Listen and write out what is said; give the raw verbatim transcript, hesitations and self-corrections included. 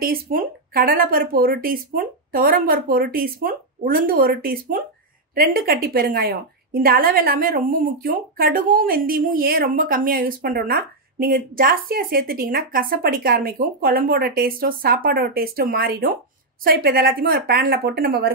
Teaspoon, கடலைப்பருப்பு ஒரு teaspoon, துவரம்பருப்பு ஒரு டீஸ்பூன், உளுந்து ஒரு டீஸ்பூன், ரெண்டு கட்டி பெருங்காயம். இந்த அளவு எல்லாமே ரொம்ப முக்கியம். கடுகும் வெந்தயமும் ஏன் ரொம்ப கம்மியாக யூஸ் பண்ணுறோன்னா, நீங்கள் ஜாஸ்தியாக சேர்த்துட்டிங்கன்னா கசப்படிக்க ஆரம்பிக்கும், குழம்போட டேஸ்ட்டோ சாப்பாடோட டேஸ்ட்டோ மாறிடும். ஸோ இப்போ இது எல்லாத்தையுமே ஒரு பேனில் போட்டு நம்ம வறு